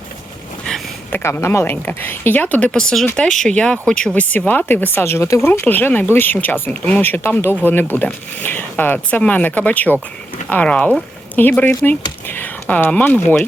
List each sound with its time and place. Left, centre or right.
0.7 s a sound: centre
1.1 s speech: left
1.7 s a woman's voice: left
2.7 s speech: centre
4.1 s speech: left
5.0 s speech: left
5.6 s a woman's voice: left